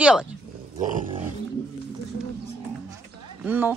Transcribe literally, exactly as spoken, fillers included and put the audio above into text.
Делать? Ну.